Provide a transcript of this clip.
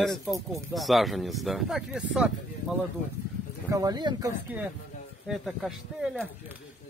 Исполком, да. Саженец, да. Так весь сад молодой. Коваленковские, это Каштеля.